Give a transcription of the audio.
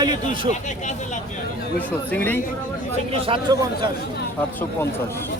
200। 200। চিংড়ি? চিংড়ি 750। 750।